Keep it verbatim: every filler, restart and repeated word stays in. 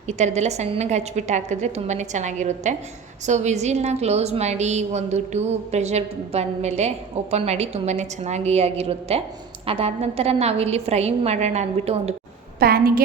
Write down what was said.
ಈ ಥರದ್ದೆಲ್ಲ ಸಣ್ಣಗೆ ಹಚ್ಬಿಟ್ಟು ಹಾಕಿದ್ರೆ ತುಂಬಾ ಚೆನ್ನಾಗಿರುತ್ತೆ. ಸೊ ವಿಸಿಲ್ನ ಕ್ಲೋಸ್ ಮಾಡಿ ಒಂದು ಟೂ ಪ್ರೆಷರ್ ಬಂದಮೇಲೆ ಓಪನ್ ಮಾಡಿ ತುಂಬಾ ಚೆನ್ನಾಗಿ ಆಗಿರುತ್ತೆ. ಅದಾದ ನಂತರ ನಾವಿಲ್ಲಿ ಫ್ರೈ ಮಾಡೋಣ ಅಂದ್ಬಿಟ್ಟು ಒಂದು ಪ್ಯಾನಿಗೆ.